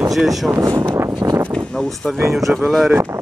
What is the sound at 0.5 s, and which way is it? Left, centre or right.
Speech, right.